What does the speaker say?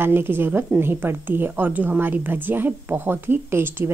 डालने की ज़रूरत नहीं पड़ती है और जो हमारी भजियाँ हैं बहुत ही टेस्टी।